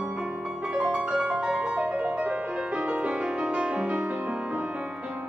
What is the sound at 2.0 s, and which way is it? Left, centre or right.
Music, right.